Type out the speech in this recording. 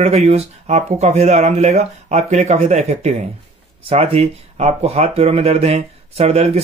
का यूज आपको काफी ज्यादा आराम दिलाएगा, आपके लिए काफी ज्यादा इफेक्टिव है। साथ ही आपको हाथ पैरों में दर्द है, सर दर्द की।